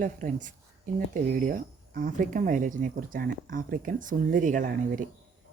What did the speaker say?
Hello friends, ഇന്നത്തെ video African വയലറ്റിനെ കുറിച്ചാണ്. African സുന്ദരികളാണ് ഇവർ.